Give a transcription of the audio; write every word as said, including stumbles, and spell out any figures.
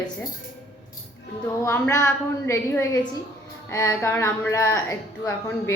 তো আমরা এখন রেডি হয়ে গেছি, কারণ আমরা একটু এখন।